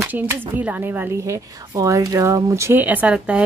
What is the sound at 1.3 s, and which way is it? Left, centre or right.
Speech, right.